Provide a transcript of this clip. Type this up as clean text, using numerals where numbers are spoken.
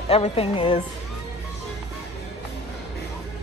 Everything is.